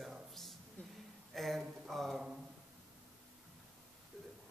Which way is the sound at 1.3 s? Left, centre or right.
Centre.